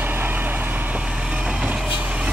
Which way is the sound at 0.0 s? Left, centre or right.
Right.